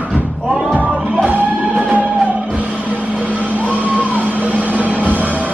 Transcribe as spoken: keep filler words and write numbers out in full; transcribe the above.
Oh.